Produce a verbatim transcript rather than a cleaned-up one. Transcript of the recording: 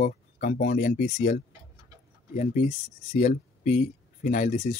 Compound N P C L, N P C L P phenyl, this is.